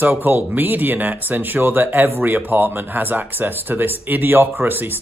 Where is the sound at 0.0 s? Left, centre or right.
Right.